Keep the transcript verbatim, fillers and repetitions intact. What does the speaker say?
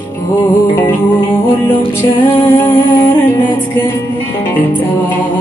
ሁሉም ቸርነት ግን።